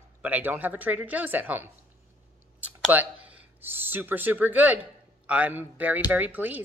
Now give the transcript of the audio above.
But I don't have a Trader Joe's at home. But super, super good. I'm very, very pleased.